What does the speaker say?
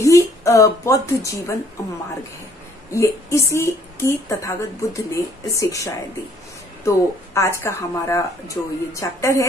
यही बौद्ध जीवन मार्ग है, ये इसी की तथागत बुद्ध ने शिक्षाएं दी। तो आज का हमारा जो ये चैप्टर है।